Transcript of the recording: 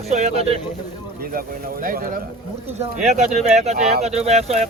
131, 31 રૂપિયા, 31, 31 રૂપિયા, 100.